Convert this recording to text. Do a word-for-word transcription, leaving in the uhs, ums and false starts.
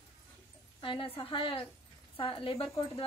ఆయన సహాయ labour court ద్వారా.